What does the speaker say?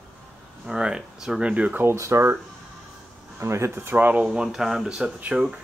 All right, so we're going to do a cold start. I'm going to hit the throttle one time to set the choke.